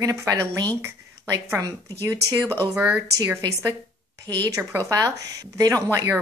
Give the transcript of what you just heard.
Going to provide a link like from YouTube over to your Facebook page or profile. They don't want your